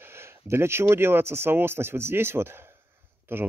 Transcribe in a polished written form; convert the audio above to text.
Для чего делается соосность вот здесь вот? Тоже.